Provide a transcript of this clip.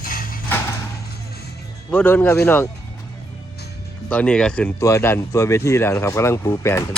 บ่โดนครับพี่น้อง ตอนนี้ก็ขึ้นตัวดันตัวเวทีแล้วนะครับกำลังปูแปลน